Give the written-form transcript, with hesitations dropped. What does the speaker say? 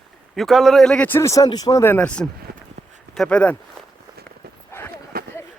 Yukarıları ele geçirirsen düşmanı da yenersin. Tepeden.